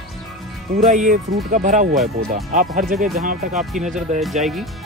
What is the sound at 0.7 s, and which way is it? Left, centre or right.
Speech, right.